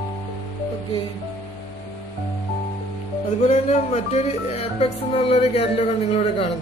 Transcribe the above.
Okay, അതുപോലെ തന്നെ മറ്റൊരു ആപ്പെക്സ് എന്നുള്ളൊരു കാറ്റലോഗാണ് നിങ്ങളിവിടെ കാണുന്നത്.